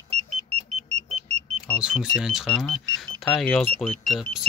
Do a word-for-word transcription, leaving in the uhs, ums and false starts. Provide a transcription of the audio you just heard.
Hozir funksiyani chiqaraman. Tagiga yozib qo'yibdi.